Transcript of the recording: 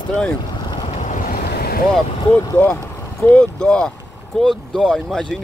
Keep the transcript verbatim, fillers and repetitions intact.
Estranho. Ó, Codó, Codó, Codó. Imagine.